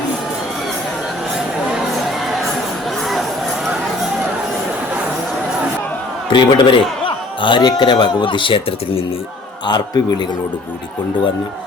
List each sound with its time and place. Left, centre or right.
6.3 s speech: left
9.6 s a man's voice: left